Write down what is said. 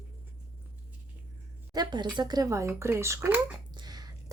Тепер закриваю кришкою.